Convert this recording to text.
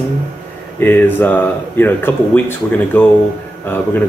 Is a couple weeks we're gonna go.